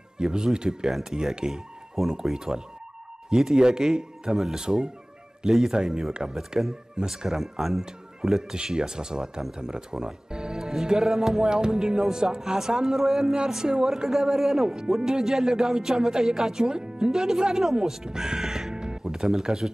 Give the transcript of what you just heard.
የብዙ ኢትዮጵያውያን ጥያቄ ሆኖ ቆይቷል። ይህ ጥያቄ ተመልሶ ለእይታ የሚበቃበት ቀን መስከረም 1 2017 ዓ.ም ሆኗል። ልጅ ገረመው ሙያው ምንድን ነው? እሳ አሳምሮ የሚያርስ ወርቅ ገበሬ ነው። ውድ ልጄን ለጋብቻ መጠየቃችሁን እንደ ድፍረት ነው የምወስደው። ውድ ተመልካቾች።